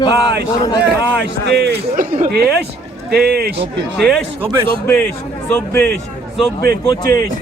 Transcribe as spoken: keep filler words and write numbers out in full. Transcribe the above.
বাইশ বাইশ তেইশ তেইশ তেইশ তেইশ চব্বিশ চব্বিশ চব্বিশ পঁচিশ।